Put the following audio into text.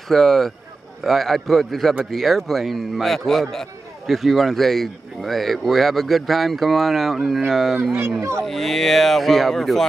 I put this up at the airplane in my club. If you want to say, hey, we have a good time, come on out and see how we do it.